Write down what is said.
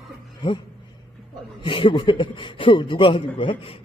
어? 이게 뭐야? 이거 누가 하는 거야?